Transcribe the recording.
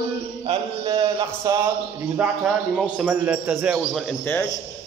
الأغصان اللي وضعتها لموسم التزاوج والإنتاج.